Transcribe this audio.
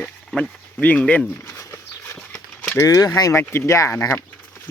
มันวิ่งเล่น หรือให้มันกินหญ้านะครับ